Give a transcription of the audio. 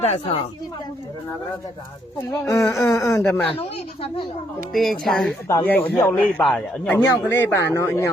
ဆောင်အင်းအင်းအင်းဒီမှာတေချာ အတာလေးအညောက်လေးပါရ။ အညောက်ကလေးပါနော်အညော။